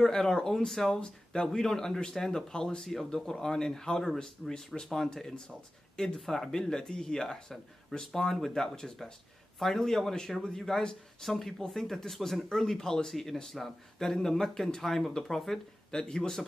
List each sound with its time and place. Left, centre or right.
0.0 s speech: centre
0.7 s speech: centre
0.9 s speech: left; by 5.1 s centre
5.9 s speech: centre